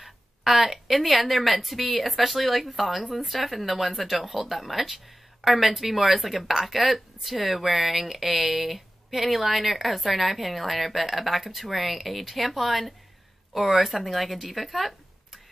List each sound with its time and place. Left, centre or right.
0.0 s speech: centre